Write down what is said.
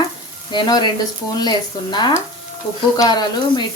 నేను 2 స్పూన్లు వేస్తున్నా. ఉప్పు కారాలు మీ.